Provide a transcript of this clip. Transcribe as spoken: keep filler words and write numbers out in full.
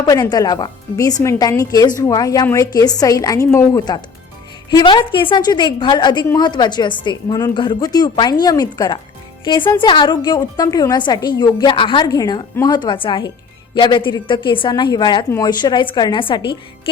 पर्यंत लावा. वीस मिनिटांनी केस धुवा. यामुळे केस सैल आणि मऊ होतात. हिवाळ्यात केसांची देखभाल अधिक महत्त्वाची असते, म्हणून घरगुती उपाय नियमित करा. केसांचे आरोग्य उत्तम ठेवण्यासाठी योग्य आहार घेणं महत्त्वाचं आहे. या व्यतिरिक्त केसांना हिवाळ्यात मॉइश्चराईज करण्यासाठी.